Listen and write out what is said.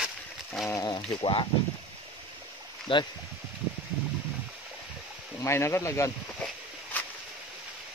hiệu quả. Đây, cũng may nó rất là gần.